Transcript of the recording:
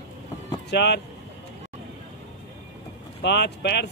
4, 5, पैर।